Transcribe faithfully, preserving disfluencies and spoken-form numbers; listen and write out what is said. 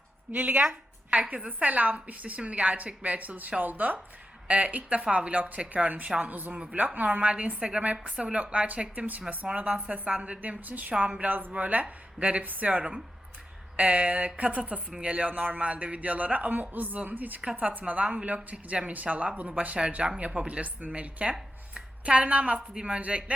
Lili gel. Herkese selam. İşte şimdi gerçek bir açılış oldu. Ee, ilk defa vlog çekiyorum şu an, uzun bir vlog. Normalde Instagram'a hep kısa vloglar çektiğim için ve sonradan seslendirdiğim için şu an biraz böyle garipsiyorum. Ee, kat atasım geliyor normalde videolara ama uzun, hiç kat atmadan vlog çekeceğim inşallah. Bunu başaracağım. Yapabilirsin Melike. Kendimden bahsedeyim öncelikle.